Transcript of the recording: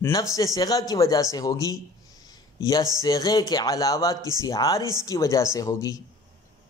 नफ्स सीगा की वजह से होगी या सीगे के अलावा किसी आरिज़ की वजह से होगी।